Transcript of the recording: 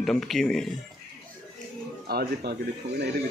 Dump की हुई है। आज ही पा के देखोगे ना।